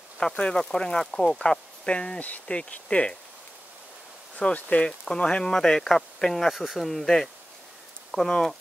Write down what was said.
例えばこれがこう褐変してきて、そしてこの辺まで褐変が進んで、この